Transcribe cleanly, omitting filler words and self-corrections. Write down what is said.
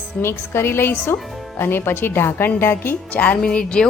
Mix કરી લઈશું અને પછી ઢાંકણ ઢાંકી 4 મિનિટ જેવું.